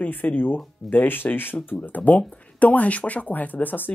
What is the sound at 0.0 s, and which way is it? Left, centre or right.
Speech, left.